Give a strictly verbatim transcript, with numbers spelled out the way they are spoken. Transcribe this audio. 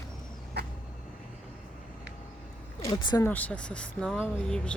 Оце наша сосна, їй вже.